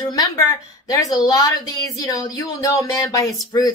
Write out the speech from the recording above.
Remember, there's a lot of these, you will know a man by his fruits.